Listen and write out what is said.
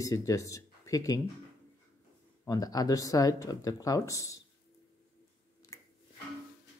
This is just picking on the other side of the clouds.